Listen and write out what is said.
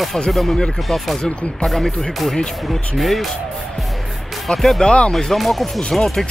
Fazer da maneira que eu estava fazendo, com pagamento recorrente por outros meios. Até dá, mas dá uma confusão, tem que